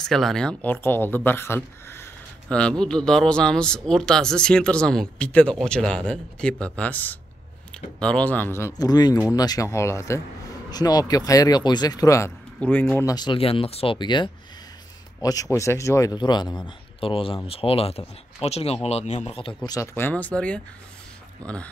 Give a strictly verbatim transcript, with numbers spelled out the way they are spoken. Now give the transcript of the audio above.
Kraskalari ham orqa oldi bir xil. Bu darvozamiz o'rtasi центр замок, bittada ochiladi, tepa past. Darvozamiz уровень ga o'rnashgan holati. Shuni olib kelib qayerga qo'ysak turadi. Уровень ga o'rnashtirilganini hisobiga ochib qo'ysak joyida turadi mana. Darvozamiz holati mana. Ochilgan holatini ham bir qator ko'rsatib qo'yaman sizlarga. Mana.